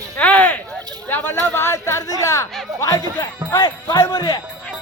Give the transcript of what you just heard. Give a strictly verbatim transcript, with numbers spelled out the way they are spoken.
ஏய், எவெல்லாம் வாய் தருதுங்க வாய்க்கு. ஏய், வாய் முறி.